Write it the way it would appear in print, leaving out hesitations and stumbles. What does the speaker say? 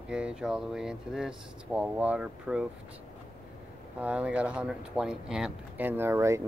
Gauge all the way into this. It's well waterproofed. I only got 120 amp in there right